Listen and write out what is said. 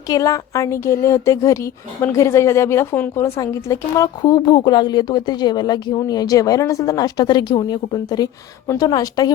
केला आणि गेले होते घरी. पण घरी जायच्या आधी अभिला फोन करून सांगितलं की मला खूप भूक लागली आहे, तू ते जेवायला घेऊन ये. जेवायला नसेल तर नाश्ता तरी घेऊन ये कुठून तरी. पण तो नाश्ता घेऊन.